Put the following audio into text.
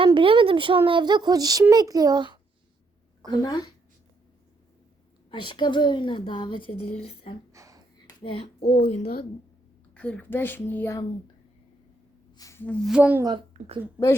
Ben bilemedim, şu an evde kocişim bekliyor. Ama başka bir oyuna davet edilirsen ve o oyunda 45 milyon won 45.